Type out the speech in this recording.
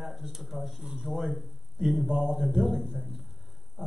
Just because she enjoyed being involved in building things.